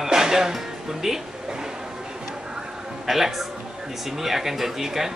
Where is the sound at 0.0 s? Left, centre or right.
Centre.